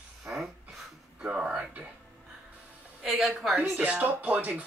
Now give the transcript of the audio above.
Thank God. Of course, You need to stop pointing.